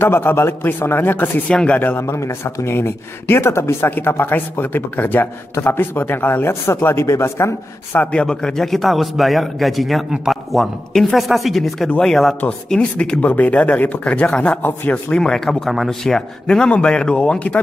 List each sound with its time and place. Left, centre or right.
0.0 s speech: left
1.5 s speech: centre
1.8 s a man's voice: left
8.0 s a man's voice: centre